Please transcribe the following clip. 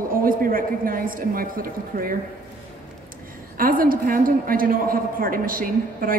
Will always be recognised in my political career. As independent, I do not have a party machine, but I